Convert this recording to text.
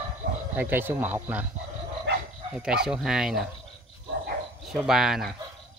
Đây cây số 1 nè, đây cây số 2 nè, số 3 nè.